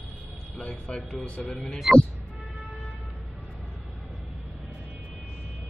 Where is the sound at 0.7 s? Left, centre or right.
Centre.